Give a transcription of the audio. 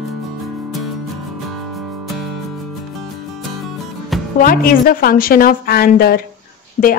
What is the function of anther? They